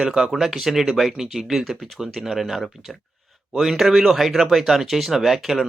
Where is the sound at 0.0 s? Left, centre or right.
Centre.